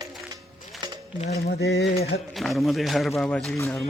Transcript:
नर्मदे हर. नर्मदे हर बाबाजी. नर्मदे.